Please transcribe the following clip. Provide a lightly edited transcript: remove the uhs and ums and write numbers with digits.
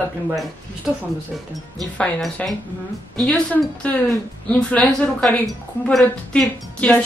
La plimbare. Mișto fondul ăsta. E fain, așa-i? Eu sunt influencerul care cumpără toate chestiile.